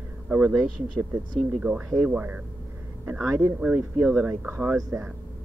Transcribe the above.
A relationship that seemed to go haywire, and I didn't really feel that I caused that.